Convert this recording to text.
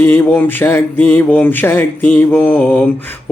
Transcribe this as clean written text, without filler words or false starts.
Om Shakti Om Shakti Om.